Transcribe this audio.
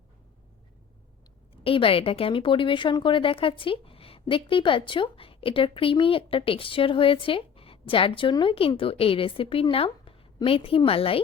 এইবার এটাকে আমি পরিবেশন করে দেখাচ্ছি। দেখতেই পাচ্ছ এটার ক্রিমি একটা টেক্সচার হয়েছে, যার জন্যই কিন্তু এই রেসিপির নাম মেথি মালাই।